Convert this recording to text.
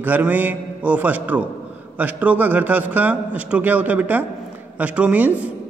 घर में, of astro, astro का घर था उसका। अस्ट्रो क्या होता है बेटा? Astro means